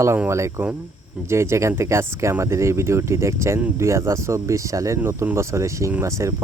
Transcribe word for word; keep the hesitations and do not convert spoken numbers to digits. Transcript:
আসসালামু আলাইকুম। যে যেখান থেকে আজকে আমাদের এই ভিডিওটি দেখছেন, দুই হাজার চব্বিশ সালের নতুন বছরের শিং মাছের।